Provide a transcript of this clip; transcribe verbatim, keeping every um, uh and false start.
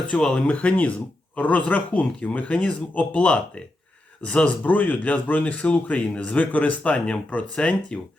Працювали механізм розрахунків, механізм оплати за зброю для Збройних сил України з використанням процентів.